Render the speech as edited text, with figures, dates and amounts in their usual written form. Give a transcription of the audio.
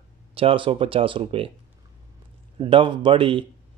450 रुपये। डव बड़ी।